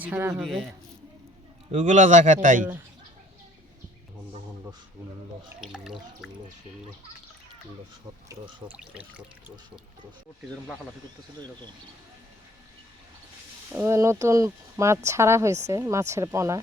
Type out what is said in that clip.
ছাড়া হবে। ওইগুলা যা খায় তাই। 15 15 16 16 16 16 16 17 17 17 17। যেরকম লাফালাফি করতেছিল এরকম। নতুন মাছ ছাড়া হয়েছে, মাছের পোনা।